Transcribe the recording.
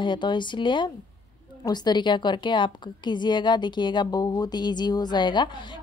है। तो इसलिए उस तरीका करके आप कीजिएगा, देखिएगा बहुत इजी हो जाएगा।